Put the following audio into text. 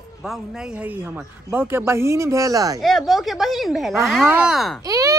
बहू नहीं है हमर, बहू के बहिन भेलै। ए बहू के बहिन भेलै? हां। ए।